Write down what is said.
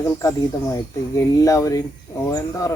അതീതമായിട്ട് എല്ലാവരെയും എന്താ പറയുക.